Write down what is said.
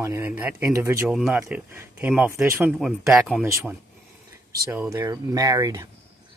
And then that individual nut that came off this one went back on this one. So they're married.